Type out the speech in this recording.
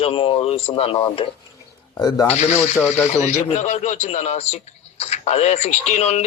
చూపిస్తుంది అన్న అంతే. అదే దాంట్లోనే వచ్చే అవకాశం ఉంది. చెప్పిన కాడికే వచ్చింది అన్న. అదే 60 నుండి.